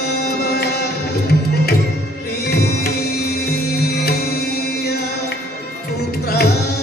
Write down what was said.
Priya.